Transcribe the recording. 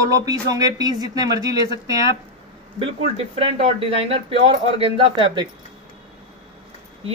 Solo piece होंगे, piece जितने मर्जी ले सकते हैं आप। बिल्कुल डिफरेंट और designer pure organza fabric.